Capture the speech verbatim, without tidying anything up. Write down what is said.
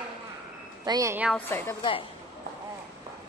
等眼药水，对不对？